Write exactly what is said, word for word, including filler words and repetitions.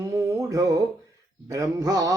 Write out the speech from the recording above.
మూఢో Brahma.